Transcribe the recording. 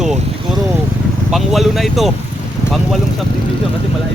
Siguro pangwalo na ito. Pangwalong subdivision kasi malayo.